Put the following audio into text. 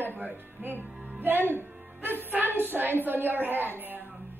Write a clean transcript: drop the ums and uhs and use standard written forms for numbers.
Edward. Then the sun shines on your head. Yeah.